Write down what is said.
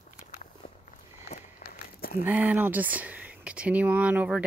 And then I'll just continue on over